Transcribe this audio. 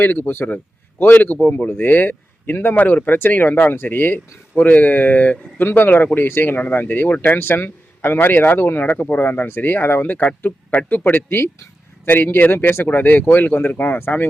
கோயிலுக்கு போய் சொல்கிறது. கோயிலுக்கு போகும்பொழுது இந்த மாதிரி ஒரு பிரச்சனைகள் வந்தாலும் சரி, ஒரு துன்பங்கள் வரக்கூடிய விஷயங்கள் நடந்தாலும் சரி, ஒரு டென்ஷன் அது மாதிரி ஏதாவது ஒன்று நடக்க போகிறதா இருந்தாலும் சரி, அதை வந்து கட்டுப்படுத்தி, சரி இங்கே எதுவும் பேசக்கூடாது, கோயிலுக்கு வந்திருக்கோம், சாமி.